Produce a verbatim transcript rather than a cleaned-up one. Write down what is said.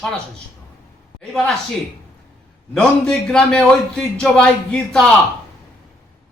সরাসরি শুনুন। এইবার আসছি নন্দীগ্রামে ঐতিহ্যবাহী গীতা।